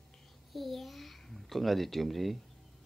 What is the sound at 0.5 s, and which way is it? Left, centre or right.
Babbling, centre.